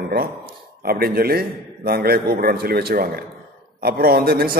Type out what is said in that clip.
பண்ணுறோம் அப்படின்னு சொல்லி நாங்களே கூப்பிட்றோன்னு சொல்லி வச்சுருவாங்க. அப்புறம் வந்து மின்சார.